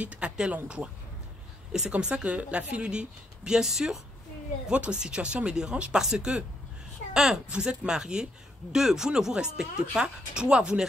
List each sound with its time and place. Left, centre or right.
0.0 s speech: right
1.9 s speech: right
4.6 s speech: right
7.4 s speech: centre